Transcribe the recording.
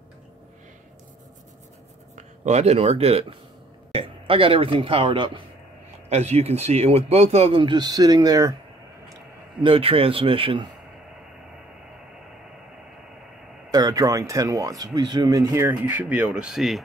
Well, that didn't work, did it? Okay, I got everything powered up, as you can see, and with both of them just sitting there, no transmission, they're drawing 10 watts. If we zoom in here, you should be able to see.